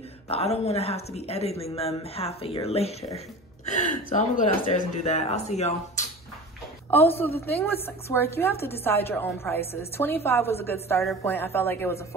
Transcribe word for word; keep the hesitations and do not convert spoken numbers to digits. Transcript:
But I don't wanna have to be editing them half a year later. So I'm gonna go downstairs and do that. I'll see y'all. Also, the thing with sex work, you have to decide your own prices. twenty-five was a good starter point. I felt like it was